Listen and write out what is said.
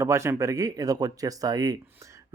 గర్భాశయం పెరిగి ఎదకొచ్చేస్తాయి.